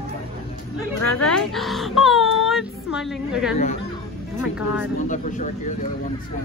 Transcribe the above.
What are they? Oh, it's smiling again. Oh my god. One leopard shark here, the other one.